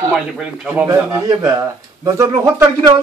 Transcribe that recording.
Benim çabam Ben nereye be? Mezarını hotlar yine.